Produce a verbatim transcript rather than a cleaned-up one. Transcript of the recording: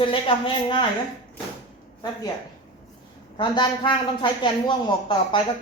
เล็กก็แห้งง่ายนะ แป๊บเดียว ทางด้านข้างต้องใช้แกนม่วงหมกต่อไปก็